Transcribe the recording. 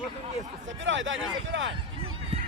Забирай, Даня, забирай.